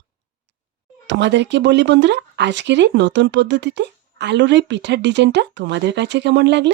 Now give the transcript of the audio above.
তোমাদেরকে বলি বন্ধুরা, আজকের এই নতুন পদ্ধতিতে আলুর এই পিঠার ডিজাইনটা তোমাদের কাছে কেমন লাগলো?